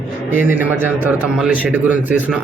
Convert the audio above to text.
ఏంది నిమజ్జనం తర్వాత మళ్ళీ షెడ్ గురించి తీస్తున్నావు?